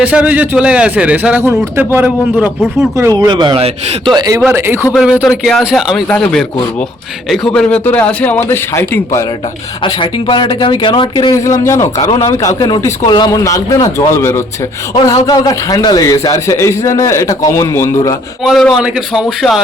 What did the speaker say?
Racer ওই যে চলে গেছে, রেসার এখন উঠতে পারে বন্ধুরা, ফুরফুর করে উড়ে বেড়ায়। তো এইবার এই খোপের ভেতরে কে আছে আমি তাকে বের করব। এই খোপের ভেতরে আছে আমাদের শাইটিং পায়রাটা। আর শাইটিং পায়রাটাকে আমি কেন আটকে রেখেছিলাম জানো? কারণ আমি কালকে নোটিস করলাম ওর নাক দিয়ে না জল বেরোচ্ছে, ওর হালকা হালকা ঠান্ডা লেগেছে। আর সে এই সিজনে এটা কমন বন্ধুরা, তোমাদেরও অনেকের সমস্যা।